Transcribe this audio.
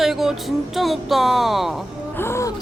이거 진짜 높다.